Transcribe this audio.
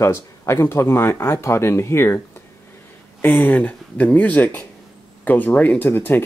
Because I can plug my iPod into here and the music goes right into the tank.